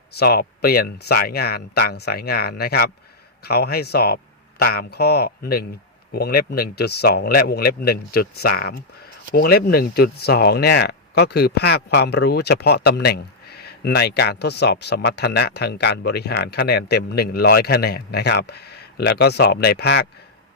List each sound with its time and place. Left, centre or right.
0.2 s speech: left